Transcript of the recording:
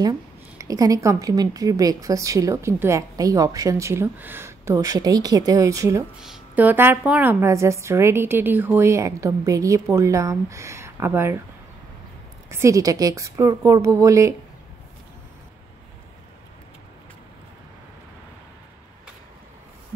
এখানে complimentary breakfast ছিল, কিন্তু একটাই অপশন ছিল, তো সেটাই খেতে হয়েছিল। তো তারপর আমরা just ready teddy হয়ে একদম বেরিয়ে পড়লাম আবার সিটিটাকে এক্সপ্লোর করব বলে।